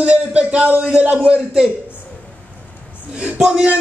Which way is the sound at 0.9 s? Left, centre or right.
Right.